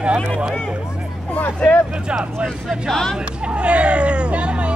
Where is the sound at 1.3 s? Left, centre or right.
Left.